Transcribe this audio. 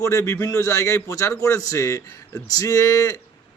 করে বিভিন্ন জায়গায় প্রচার করেছে যে।